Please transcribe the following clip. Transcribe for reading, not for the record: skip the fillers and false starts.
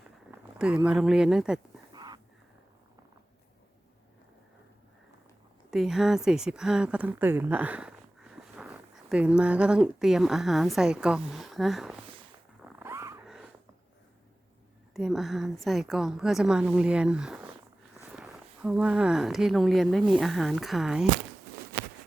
ตื่นมาโรงเรียนตั้งแต่ ตี 5:45ก็ต้องตื่นละ ตื่นมาก็ต้องเตรียมอาหารใส่กล่องนะ เตรียมอาหารใส่กล่องเพื่อจะมาโรงเรียน เพราะว่าที่โรงเรียนไม่มีอาหารขาย